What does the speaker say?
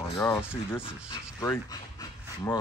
Y'all see this is straight mud.